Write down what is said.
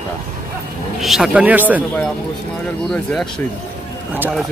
সারটা নিয়ে আসছেন? ভাই, আমার গরু আছে 100। আমার।